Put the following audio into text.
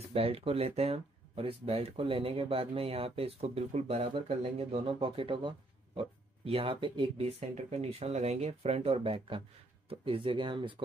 इस बेल्ट को लेते हैं हम और इस बेल्ट को लेने के बाद में यहाँ पे इसको बिल्कुल बराबर कर लेंगे दोनों पॉकेटों को, और यहाँ पे एक बीच सेंटर का निशान लगाएंगे फ्रंट और बैक का। तो इस जगह हम इसको